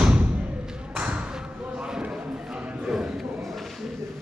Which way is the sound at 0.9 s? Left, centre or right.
Right.